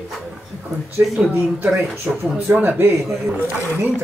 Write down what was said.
Il concetto di intreccio funziona bene.